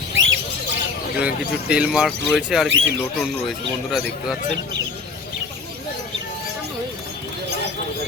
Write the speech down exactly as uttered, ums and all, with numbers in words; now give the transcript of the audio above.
এখানে কিছু টেল মার্ক রয়েছে আর কিছু লোটন রয়েছে বন্ধুরা, দেখতে পাচ্ছেন।